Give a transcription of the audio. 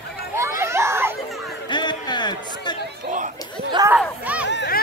And set.